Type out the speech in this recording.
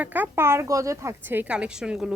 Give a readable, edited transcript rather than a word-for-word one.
টাকা পার গজে থাকছে এই কালেকশনগুলো।